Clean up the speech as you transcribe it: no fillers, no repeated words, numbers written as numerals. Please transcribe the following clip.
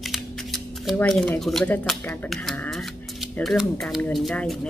ไม่ว่ายังไงคุณก็จะจัดการปัญหาในเรื่องของการเงินได้อย่างแน่